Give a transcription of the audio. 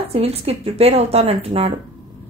సివిల్స్కి prepare అవుతానంటున్నాడు.